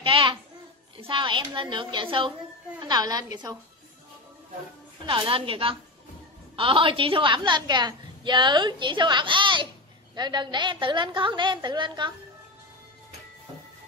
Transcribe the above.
Kìa, sao mà em lên được giờ Su? Nó đòi lên kìa Su. Nó đòi lên kìa con. Ôi chị Su ẩm lên kìa. Giữ chị Su ẩm. Ê, đừng đừng để em tự lên con, để em tự lên con.